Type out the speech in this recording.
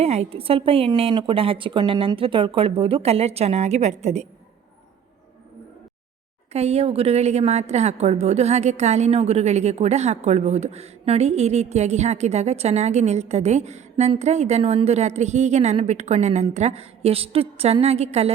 ಆಯಿತು. ಸ್ವಲ್ಪ ಎಣ್ಣೆಯನ್ನು ಕೂಡ ಹಚ್ಚಿಕೊಂಡ ನಂತರ ತೊಳ್ಕೊಳ್ಬೋದು, ಕಲರ್ ಚೆನ್ನಾಗಿ ಬರ್ತದೆ. ಕೈಯ ಉಗುರುಗಳಿಗೆ ಮಾತ್ರ ಹಾಕ್ಕೊಳ್ಬೋದು, ಹಾಗೆ ಕಾಲಿನ ಉಗುರುಗಳಿಗೆ ಕೂಡ ಹಾಕ್ಕೊಳ್ಬಹುದು. ನೋಡಿ, ಈ ರೀತಿಯಾಗಿ ಹಾಕಿದಾಗ ಚೆನ್ನಾಗಿ ನಿಲ್ತದೆ. ನಂತರ ಇದನ್ನು ಒಂದು ರಾತ್ರಿ ಹೀಗೆ ನಾನು ಬಿಟ್ಕೊಂಡ ನಂತರ ಎಷ್ಟು ಚೆನ್ನಾಗಿ ಕಲರ್.